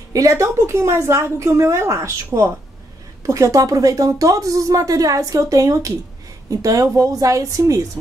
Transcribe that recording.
Ele é até um pouquinho mais largo que o meu elástico, ó. Porque eu tô aproveitando todos os materiais que eu tenho aqui. Então, eu vou usar esse mesmo.